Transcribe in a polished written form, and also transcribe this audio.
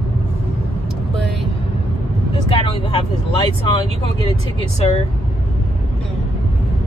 But this guy don't even have his lights on. You gonna get a ticket, sir.